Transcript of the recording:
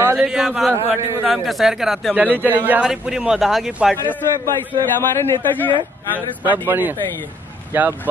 चलिए, अब आपको हड्डी गोदाम का सैर कराते हैं। चलिए चलिए, ये हमारी पूरी मौदाहा की पार्टी। सोएब भाई, सोएब हमारे नेताजी है, सब बढ़िया। क्या।